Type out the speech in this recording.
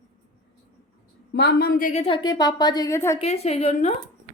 মাম্মাম জেগে থাকে, পাপা জেগে থাকে, সেই জন্য।